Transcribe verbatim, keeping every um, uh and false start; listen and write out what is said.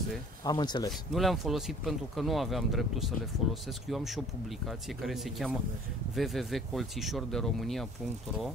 Am înțeles. Nu le-am folosit pentru că nu aveam dreptul să le folosesc. Eu am și o publicație care se cheamă w w w punct colțișor de românia punct ro.